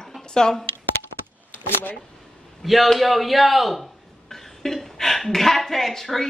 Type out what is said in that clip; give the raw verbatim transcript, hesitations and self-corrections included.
So, anyway. Yo, yo, yo. Got that tree.